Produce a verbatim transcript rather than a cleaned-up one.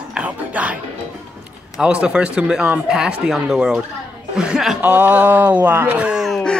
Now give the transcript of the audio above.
I hope we die. I was the first to um pass the underworld. Oh wow. Yo.